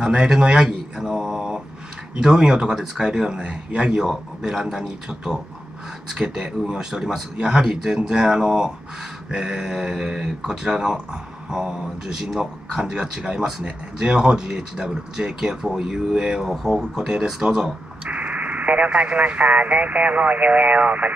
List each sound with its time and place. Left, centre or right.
0.0 s mantra: centre
2.1 s speech: centre
4.0 s speech: centre
18.0 s speech: right